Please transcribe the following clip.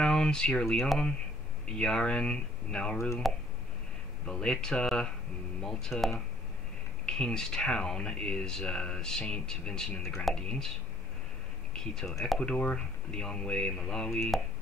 Sierra Leone, Yaren, Nauru, Valletta, Malta, Kingstown is St. Vincent and the Grenadines, Quito, Ecuador, Lilongwe, Malawi,